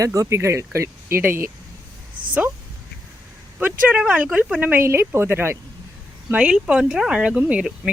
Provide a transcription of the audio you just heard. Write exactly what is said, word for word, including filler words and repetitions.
கோபிகளுக்கு இடையே. ஸோ புற்றரவு அல்குல் புனமயிலை போதராய், மயில் போன்ற அழகும் இரு.